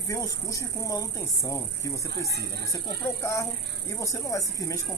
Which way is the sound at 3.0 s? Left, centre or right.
Centre.